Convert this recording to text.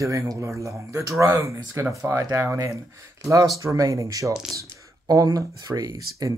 Doing all along. The drone is going to fire down in. Last remaining shots on threes in.